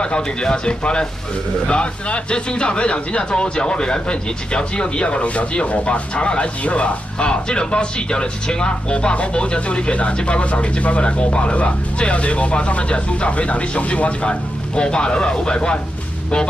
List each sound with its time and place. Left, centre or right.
0.0 s speech: left